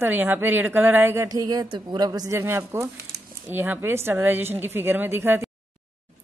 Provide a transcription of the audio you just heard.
और यहाँ पे रेड कलर आएगा, ठीक है। तो पूरा प्रोसीजर मैं आपको यहाँ पे स्टैंडर्डाइजेशन की फिगर में दिखाती।